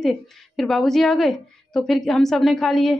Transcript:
थे। फिर बाबूजी आ गए तो फिर हम सब ने खा लिए।